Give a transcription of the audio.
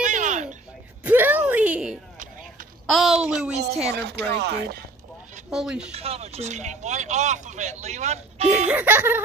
Billy! Oh, Louise Tanner break it. Holy shit. Cover just came right off of it, Leland.